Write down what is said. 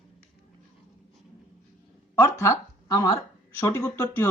অর্থাৎ আমার সঠিক উত্তরটি।